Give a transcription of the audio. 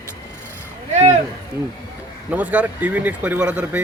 नमस्कार, TV next परिवारातर्फे.